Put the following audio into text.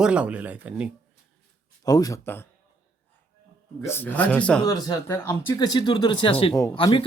लावलेला आहे त्यांनी, पाहू शकता. घराची दुर्दशा तर आमची कशी दुर्दशा असेल? हो. आम्ही.